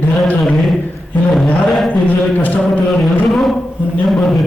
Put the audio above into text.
Director ಆಗಲಿ, ಇಲ್ಲ ಯಾರೇ ಇದರಲ್ಲಿ ಕಷ್ಟಪಟ್ಟಿರೋರು ಎಲ್ರಿಗೂ ಒಂದು ನೇಮ್ ಬರಬೇಕು.